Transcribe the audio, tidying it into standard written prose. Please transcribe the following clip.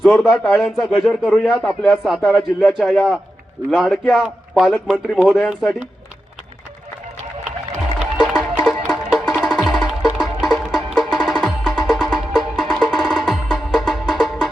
जोरदार टाळ्यांचा गजर करूयात आपल्या सातारा जिल्ह्याच्या या लाडक्या पालकमंत्री महोदयांसाठी.